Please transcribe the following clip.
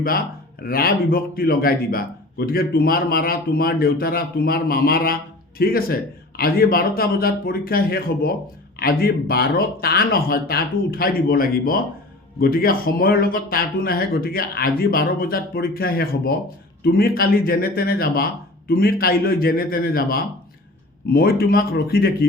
ৰা বিভক্তি লগাই দিবা। গতিকে তোমাৰ মাৰা, তোমাৰ দেউতাৰা, তোমাৰ মামাৰা। ঠিক আছে। আজি 12টা বজাত পৰীক্ষা শেষ হ'ব। আজি 12টা নহয়, তাটো উঠাই দিব লাগিব। গতিকে সময়ৰ লগত তাটো নাহে। গতিকে আজি 12 বজাত পৰীক্ষা শেষ হ'ব। তুমি কালি যেনে তেনে যাবা। তুমি কাইলৈ যেনে তেনে যাবা। মই তোমাক ৰখি থাকিম।